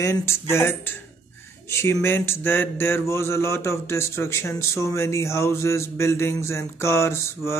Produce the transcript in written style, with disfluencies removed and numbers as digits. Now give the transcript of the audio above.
She meant that there was a lot of destruction, so many houses, buildings and cars were.